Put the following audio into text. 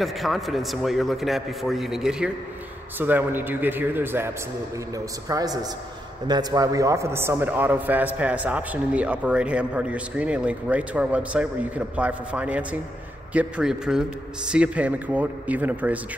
Have confidence in what you're looking at before you even get here, so that when you do get here, there's absolutely no surprises. And that's why we offer the Summit Auto FastPass option in the upper right-hand part of your screen, a link right to our website where you can apply for financing, get pre-approved, see a payment quote, even appraise a truck.